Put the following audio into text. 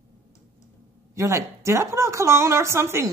You're like, did I put on cologne or something?